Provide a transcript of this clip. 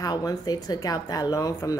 How once they took out that loan from the